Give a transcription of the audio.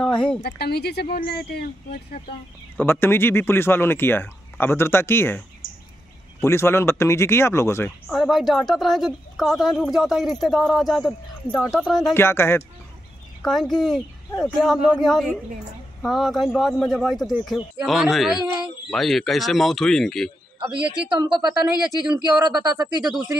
नहीं। बदतमीजी से बोल रहे थे व्हाट्सएप। तो बदतमीजी भी पुलिस वालों ने किया है, अभद्रता की है पुलिस वालों ने, बदतमीजी की है आप लोगों से? अरे भाई डांटत रहे, जो कहत रहे रुक जाता है, रिश्तेदार आ जाए तो डांटत रहे। क्या कहे? कहें कि क्या हम लोग यहाँ, हाँ कहीं बाद में जब आई तो देखे। कौन है भाई? कैसे मौत हुई इनकी? अब ये चीज तो हमको पता नहीं, ये चीज उनकी औरत बता सकती है जो दूसरी।